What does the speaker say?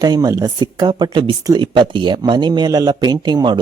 ಟೈಮಲ್ಲಿ ಸಿಕ್ಕಾಪಟ್ಟೆ ಬಿಸಿಲು ಇಪ್ಪತ್ತಿಗೆ ಮನೆ ಮೇಲೆಲ್ಲ ಪೇಂಟಿಂಗ್.